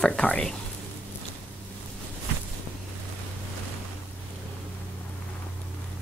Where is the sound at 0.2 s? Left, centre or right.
Left.